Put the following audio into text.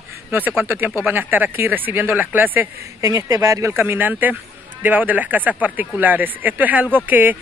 No sé cuánto tiempo van a estar aquí recibiendo las clases en este barrio El Caminante, debajo de las casas particulares. Esto es algo que